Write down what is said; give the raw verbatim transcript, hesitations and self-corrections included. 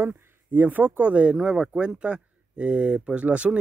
Y en foco de nueva cuenta, eh, pues las unidades.